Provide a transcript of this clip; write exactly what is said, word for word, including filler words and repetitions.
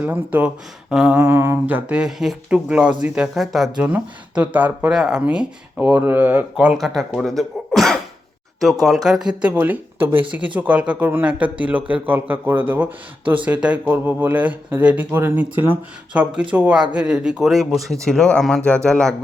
তো যাতে একটু গ্লসি দেখায় তার জন্য। তো তারপরে আমি ওর কলকাটা করে দেবো। তো কলকার ক্ষেত্রে বলি, তো বেশি কিছু কলকা করবো না, একটা তিলকের কলকা করে দেবো। তো সেটাই করব বলে রেডি করে নিচ্ছিলাম। সব কিছু ও আগে রেডি করেই বসেছিল, আমার যা যা লাগবে।